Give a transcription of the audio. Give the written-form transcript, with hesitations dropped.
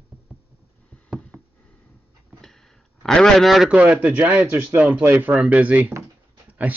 I read an article that the Giants are still in play for him, Busy. I